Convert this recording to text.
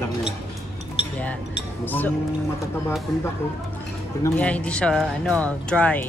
Lang nila. Yeah. Mukhang matataba itong duck, oh. Tignan mo. Yeah, hindi siya, ano, dry.